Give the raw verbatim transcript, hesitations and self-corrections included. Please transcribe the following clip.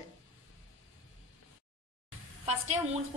ஃபஸ்ட்டே மூணு ஸ்பூன்.